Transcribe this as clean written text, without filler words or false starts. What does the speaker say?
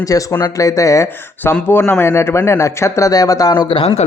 చేసుకున్నట్లయితే సంపూర్ణమైనటువంటి నక్షత్ర దేవతానుగ్రహం.